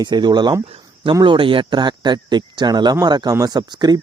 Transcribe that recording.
செய்து கொள்ளலாம். நம்மளுடைய டிராக்டர் டெக் சேனலை மறக்காமல் சப்ஸ்கிரைப்.